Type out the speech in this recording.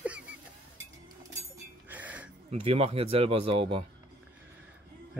Und wir machen jetzt selber sauber.